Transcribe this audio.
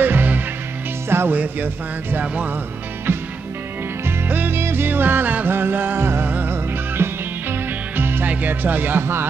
So if you find someone who gives you all of her love, take it to your heart.